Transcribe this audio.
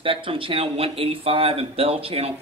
Spectrum Channel 185 and Bell Channel